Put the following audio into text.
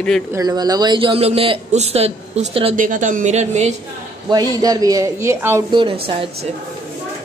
करने वाला। वही जो हम लोग ने उस तरफ देखा था मिरर मेज, वही इधर भी है। ये आउटडोर है शायद से।